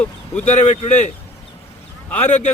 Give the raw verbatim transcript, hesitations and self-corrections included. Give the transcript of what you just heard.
ఉద్దరబెట్టుడే. ఆరోగ్య.